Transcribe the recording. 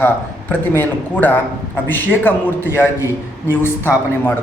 ಪ್ರತಿಮೆಯನ್ನು ಕೂಡ ಅಭಿಷೇಕ ಮೂರ್ತಿಯಾಗಿ ನೀವು ಸ್ಥಾಪನೆ ಮಾಡಬಹುದು.